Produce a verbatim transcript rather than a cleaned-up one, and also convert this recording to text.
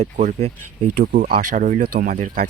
করবে, এইটুকু আশা রইল তোমাদের কাছে।